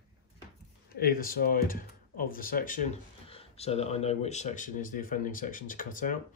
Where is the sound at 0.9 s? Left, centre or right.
Left.